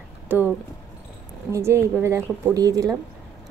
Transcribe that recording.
তো এই যে এইভাবে দেখো পরিয়ে দিলাম।